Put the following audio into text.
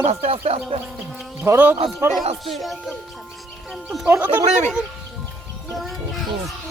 আস্তে আস্তে আস্তে আস্তে। ধরো ওকে, ধরো। আস্তে। ধরো। পড়ে যাবি।